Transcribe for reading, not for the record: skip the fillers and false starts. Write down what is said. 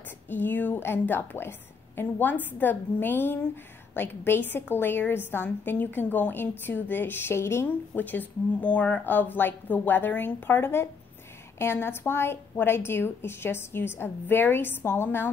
You end up with. And once the main like basic layer is done, then you can go into the shading, which is more of like the weathering part of it. And that's why what I do is just use a very small amount.